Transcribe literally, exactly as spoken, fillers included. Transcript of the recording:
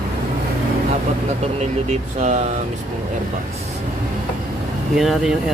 Apat na tornilyo dito sa mismong airbox. Tingnan natin yung.